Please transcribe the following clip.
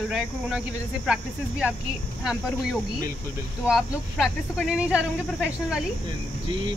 चल रहा है, कोरोना की वजह से प्रैक्टिसेस भी आपकी हैम्पर हुई होगी। बिल्कुल बिल्कुल। तो आप लोग प्रैक्टिस तो करने नहीं जा रहे होंगे प्रोफेशनल वाली? जी।